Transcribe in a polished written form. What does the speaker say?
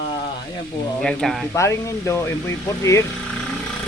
Ayan po. Yan, Si Paring Indo, yan po yung 4 years.